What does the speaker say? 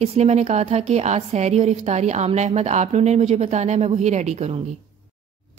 इसलिए मैंने कहा था कि आज सहरी और इफ्तारी आमना अहमद आप लोगों ने मुझे बताना है, मैं वही रेडी करूँगी।